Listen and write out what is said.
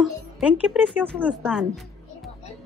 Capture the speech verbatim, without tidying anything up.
Ven qué preciosos están.